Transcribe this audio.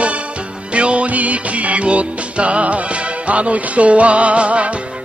妙に気負ったあの人は。